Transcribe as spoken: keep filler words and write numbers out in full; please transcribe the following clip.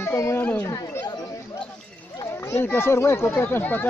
¿Cómo llaman? Tiene que hacer hueco para acá, para acá.